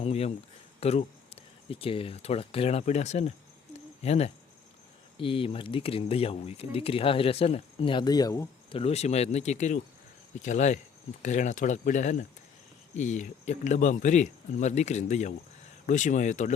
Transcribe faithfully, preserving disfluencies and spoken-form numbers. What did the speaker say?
હું એમ કરું એ કે થોડાક ઘરેણાં પડ્યા છે ને, હે ને, એ મારી દીકરીને દઈ આવવું. કે દીકરી હારે છે ને ત્યાં દઈ આવું. તો ડોશીમાં એ નક્કી કર્યું એ કે લાય, ઘરેણાં થોડાક પડ્યા છે ને એ એક ડબ્બામાં ભરી અને મારી દીકરીને દઈ આવું. ડોશીમાં એ તો.